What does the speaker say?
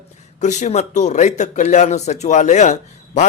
ಕೃಷಿ ಮತ್ತು ರೈತ ಕಲ್ಯಾಣ ಸಚಿವಾಲಯ.